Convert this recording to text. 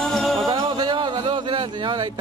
Pues saludos, señor, saludos, mira el señor, ahí está.